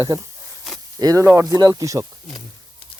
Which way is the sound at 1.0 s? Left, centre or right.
Right.